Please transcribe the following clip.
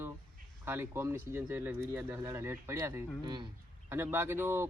ખાલી કોમની સિઝન છે એટલે વીડિયા 10 દાડા લેટ પડ્યા છે. અને બાકી તો.